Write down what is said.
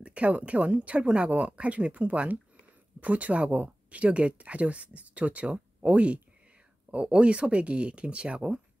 캐온 철분하고 칼슘이 풍부한 부추하고 기력에 아주 좋죠. 오이 소배기 김치하고.